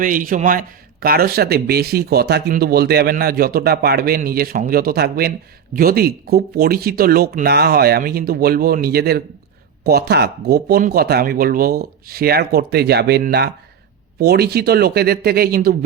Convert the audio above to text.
এই সময় কারোর সাথে বেশি কথা কিন্তু বলতে যাবেন না, যতটা পারবেন নিজে সংযত থাকবেন। যদি খুব পরিচিত লোক না হয়, আমি কিন্তু বলবো নিজেদের কথা, গোপন কথা আমি বলবো শেয়ার করতে যাবেন না। পরিচিত লোকেদের থেকেই কিন্তু।